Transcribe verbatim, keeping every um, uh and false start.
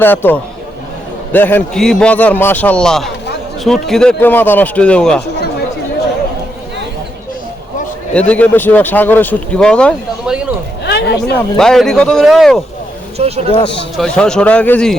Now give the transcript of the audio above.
এত দেখেন কি বাজার, মাশাল্লাহ। শুটকি দেখলে মাথা নষ্ট হয়ে যাবো গা। এদিকে বেশিরভাগ সাগরের শুটকি পাওয়া যায়। ভাই, এটি কত করে? ছয়শো টাকা কেজি।